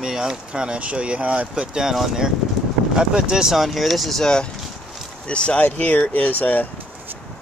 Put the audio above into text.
I'll kind of show you how I put that on there. I put this on here. This is this side here is a